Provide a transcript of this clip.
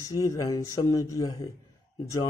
सी ransom ने दिया है। जॉन।